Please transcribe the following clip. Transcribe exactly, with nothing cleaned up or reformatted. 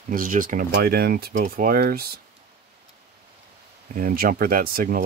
This is just gonna bite into both wires and jumper that signal.